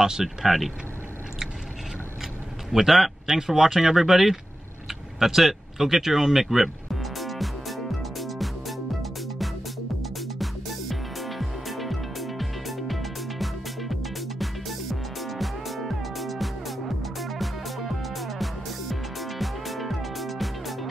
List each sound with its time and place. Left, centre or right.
0.0 s speech: centre
2.7 s a man's voice: centre
3.3 s speech: right
3.5 s speech: centre
6.9 s music: centre